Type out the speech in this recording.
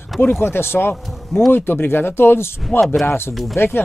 Por enquanto é só. Muito obrigado a todos. Um abraço do Beck.